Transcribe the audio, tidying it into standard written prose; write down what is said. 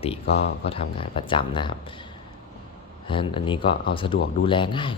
ติก็ทำงานประจำนะครับ ฉะนั้นอันนี้ก็เอาสะดวกดูแลง่าย